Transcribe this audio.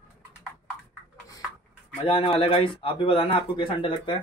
मज़ा आने वाला है गाइस। आप भी बताना आपको कैसा अंडा लगता है।